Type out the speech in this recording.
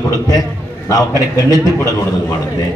ಕೊಡುತ್ತೆ, ನಾವು ಆ ಕಡೆ ಕಣ್ಣೆತ್ತಿ ಕೂಡ ನೋಡೋದಂಗೆ ಮಾಡುತ್ತೆ.